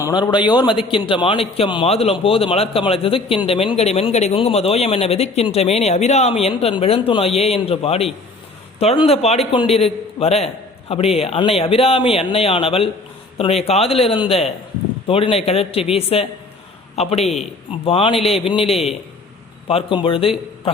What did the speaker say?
உணர்வுடையோர் மதிக்கின்ற மாணிக்கம் மாதுளம் போது மலர்க்கமலை துதுக்கின்ற மென்கடி மென்கடி குங்கும தோயம் என வெதிக்கின்ற மேனி அபிராமி என்றன் விழுந்துணையே என்று பாடி தொடர்ந்து பாடிக்கொண்டிரு வர அப்படி அன்னை அபிராமி அன்னையானவள் தன்னுடைய காதில் இருந்த தோடினை கழற்றி வீச அப்படி வானிலே விண்ணிலே பார்க்கும் பொழுது.